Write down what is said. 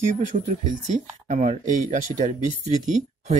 কিউবের সূত্র ফেলছি, আমার এই রাশিটার বিস্তৃতি হয়ে।